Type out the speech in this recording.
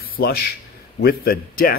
Flush with the deck.